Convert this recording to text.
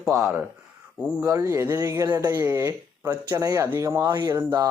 உங்கள் எதிரிகளிடையே பிரச்சனை அதிகமாக இருந்தால்.